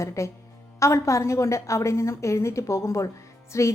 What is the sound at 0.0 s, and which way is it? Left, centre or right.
A woman's voice, left.